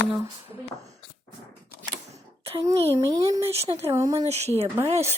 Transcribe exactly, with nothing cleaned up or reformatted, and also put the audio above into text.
Та ні, мені меч не треба, у мене ще є. Меч.